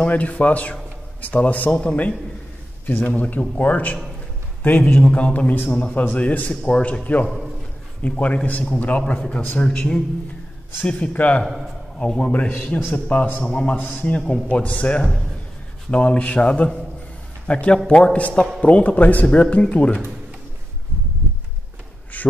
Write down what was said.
É de fácil instalação também. Fizemos aqui o corte. Tem vídeo no canal também ensinando a fazer esse corte aqui, ó, em 45 graus para ficar certinho. Se ficar alguma brechinha, você passa uma massinha com pó de serra, dá uma lixada. Aqui a porta está pronta para receber a pintura. Show!